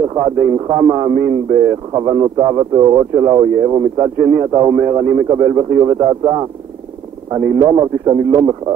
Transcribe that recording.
אחד אינך מאמין בכוונותיו הטהורות של האויב, ומצד שני אתה אומר אני מקבל בחיוב את ההצעה. אני לא אמרתי שאני לא.